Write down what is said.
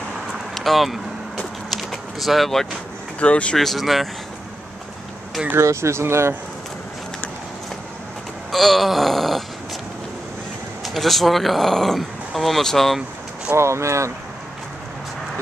Because I have like groceries in there. And groceries in there. I just want to go home. I'm almost home. Oh man.